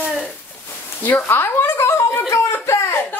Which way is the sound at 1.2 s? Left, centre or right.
Left.